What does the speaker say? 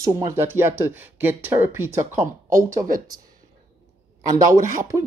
So much that he had to get therapy to come out of it. And that would happen.